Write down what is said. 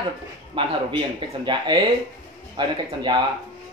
បានថារវាងកិច្ចសន្យា A ហើយនិងកិច្ចសន្យា។